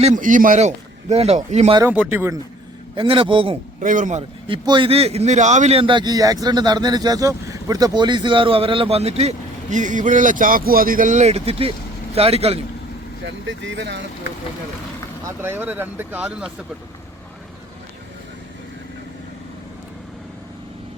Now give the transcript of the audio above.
ഈ മരവും ഇത് കണ്ടോ, ഈ മരം പൊട്ടി വീണു. എങ്ങനെ പോകും ഡ്രൈവർമാർ? ഇപ്പോൾ ഇത് ഇന്ന് രാവിലെ എന്താക്കി, ഈ ആക്സിഡന്റ് നടന്നതിന് ശേഷം ഇവിടുത്തെ പോലീസുകാരും അവരെല്ലാം വന്നിട്ട് ഈ ഇവിടെയുള്ള ചാക്കും അത് ഇതെല്ലാം എടുത്തിട്ട് ചാടിക്കളഞ്ഞു. രണ്ട് ജീവനാണ് പോയത്. ആ ഡ്രൈവർ രണ്ട് കാലും നഷ്ടപ്പെട്ടു.